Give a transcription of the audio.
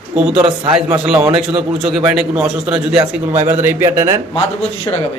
কবুতরের সাইজ মাশাআল্লাহ অনেক সুন্দর, কোনো চোখে পাই নাই, কোনো অসুস্থ না। যদি আজকে কোনো ভাই ব্রাদার এই পেয়ারটা নেন মাত্র 2500 টাকা ভাই।